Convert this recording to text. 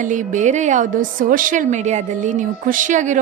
ಬೇರೆ ಯಾವುದೋ ಸೋಷಿಯಲ್ ಮೀಡಿಯಾದಲ್ಲಿ ನೀವು ಖುಷಿಯಾಗಿರೋ.